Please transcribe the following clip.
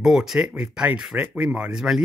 Bought it, we've paid for it, we might as well